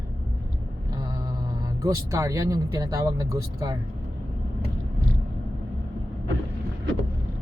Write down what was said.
Ghost car, yan yung tinatawag na ghost car.